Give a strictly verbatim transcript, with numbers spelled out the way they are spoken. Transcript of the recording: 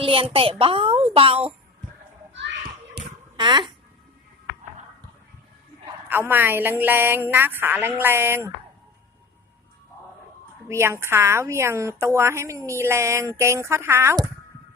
เรียนเตะเบาเบา ฮะ เอาใหม่แรงๆ หน้าขาแรงๆ เหวี่ยงขาเหวี่ยงตัวให้มันมีแรง เกร็งข้อเท้า